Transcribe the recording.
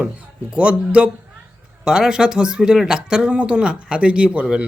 গদ্য বারাসাত হসপিটালের ডাক্তারের মতো না হাতে গিয়ে পড়বেন।